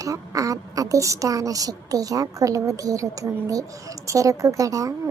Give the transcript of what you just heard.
అధిష్టాన శక్తిగా కొలువుదీరుతుంది. చెరుకుగడ.